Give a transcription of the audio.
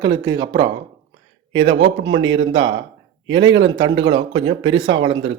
நாட்களுக்கு அப்புறம் இதை ஓப்பன் பண்ணி இருந்தால் இலைகளும் தண்டுகளும் கொஞ்சம் பெருசாக வளர்ந்துருக்கும்.